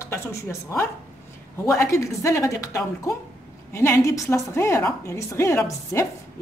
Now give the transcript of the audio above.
قطعتهم شوية صغار، هو أكيد الجزار اللي غادي يقطعهم لكم. هنا عندي بصله صغيرة، يعني صغيرة بزاف.